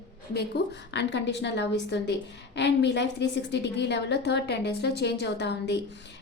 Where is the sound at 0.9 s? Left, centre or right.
Left.